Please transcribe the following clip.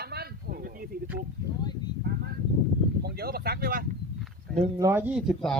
1 นาที 46 มองเยอะบักซักเลยวะ 123